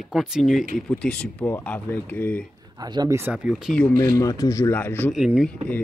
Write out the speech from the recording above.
Kontinye e pote sipò avèk ajan BSAP yo ki yo menm toujou la jou e nwi.